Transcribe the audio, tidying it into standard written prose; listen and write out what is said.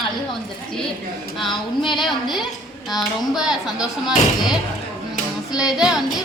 அழுக வந்துருச்சு. உண்மையிலே வந்து ரொம்ப சந்தோஷமாக இருக்குது. சில இதை வந்து.